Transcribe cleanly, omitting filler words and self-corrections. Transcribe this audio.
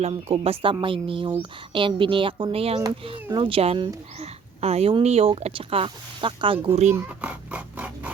Ko basta may niyog. Ayan, biniyak ko na yung ano dyan, yung niyog at saka kakagurin.